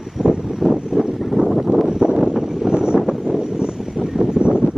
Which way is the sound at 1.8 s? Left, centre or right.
Right.